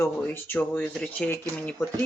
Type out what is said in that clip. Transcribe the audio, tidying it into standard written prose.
Із чого із речей, які мені потрібні.